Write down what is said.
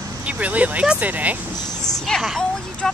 He really likes it, eh? Yeah. Oh, you dropped.